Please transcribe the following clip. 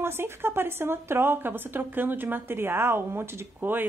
Assim fica aparecendo a troca, você trocando de material, um monte de coisa.